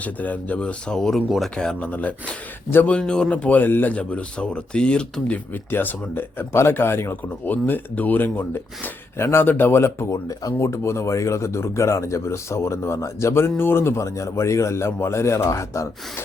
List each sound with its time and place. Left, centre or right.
0.0 s a man's voice: left
3.9 s speech: centre
5.7 s speech: left
10.1 s speech: left